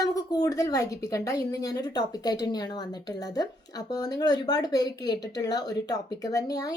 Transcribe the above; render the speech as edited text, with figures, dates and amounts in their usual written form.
നമുക്ക് കൂടുതൽ വൈകിപ്പിക്കണ്ട. ഇന്ന് ഞാനൊരു ടോപ്പിക്കായിട്ട് തന്നെയാണ് വന്നിട്ടുള്ളത്. അപ്പോൾ നിങ്ങൾ ഒരുപാട് പേര് കേട്ടിട്ടുള്ള ഒരു ടോപ്പിക്ക്.